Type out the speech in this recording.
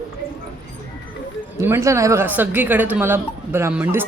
मी म्हटलं नाही, बघा, सगळीकडे तुम्हाला ब्राह्मण.